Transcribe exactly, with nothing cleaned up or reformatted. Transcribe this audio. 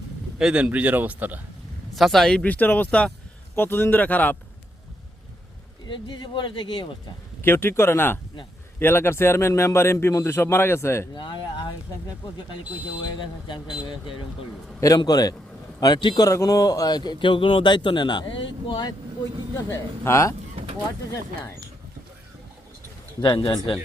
এই দেন ব্রিজের অবস্থাটা। চাচা, এই ব্রিজটার অবস্থা কতদিন ধরে খারাপ? এটা দিতে পরে থেকে এই অবস্থা। কেউ ঠিক করে না? না। এলাকার chairman, member, MP, মন্ত্রী সব মারা গেছে। না, আর আর স্যাংশন করছে, খালি কইছে হয়ে গেছে, স্যাংশন হয়ে গেছে, এরকম করলো। এরম করে, মানে ঠিক করার কোনো আহ, কেউ কোনো দায়িত্ব নেয় না। এই কয় কই ঠিক আছে? হ্যাঁ। কয় তো শেষ নাই। যান যান যান।